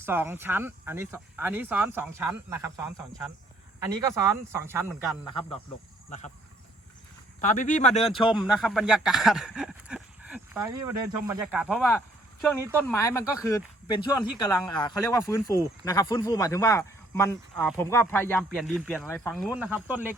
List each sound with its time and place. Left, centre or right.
0.0 s speech: centre
5.2 s speech: centre
7.4 s speech: left
8.4 s speech: centre